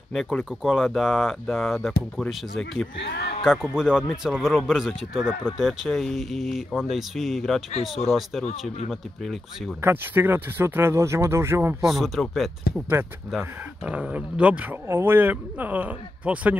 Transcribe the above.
Nekoliko kola da konkuriše za ekipu. Kako bude odmicalo, vrlo brzo će to da proteče i onda i svi igrači koji su u rosteru će imati priliku sigurno. Kad ćete igrati sutra, da dođemo da uživamo ponovo? Sutra u 5. U 5. Da. Dobro, ovo je poslednje.